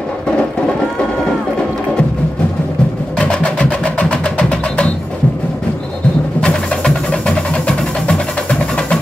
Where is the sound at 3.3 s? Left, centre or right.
Left.